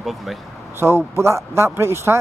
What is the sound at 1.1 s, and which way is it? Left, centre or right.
Speech, right.